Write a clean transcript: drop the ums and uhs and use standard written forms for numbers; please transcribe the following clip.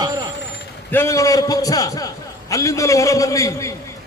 ದೇವೇಗೌಡರ ಪಕ್ಷ, ಅಲ್ಲಿಂದಲೂ ಹೊರಬನ್ನಿ.